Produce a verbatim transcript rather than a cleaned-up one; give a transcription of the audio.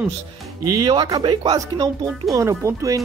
E eu acabei quase que não pontuando, eu pontuei.